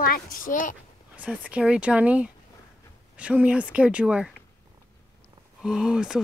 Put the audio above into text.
Watch it. Is that scary, Johnny? Show me how scared you are. Oh, so